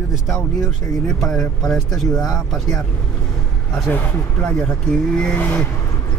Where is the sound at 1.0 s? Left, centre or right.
Centre.